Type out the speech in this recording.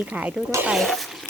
ขายทั่วๆไป